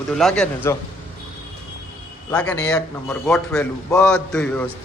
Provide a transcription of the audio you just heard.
બધું લાગે ને, જો લાગે ને એક નંબર ગોઠવેલું બધું વ્યવસ્થિત.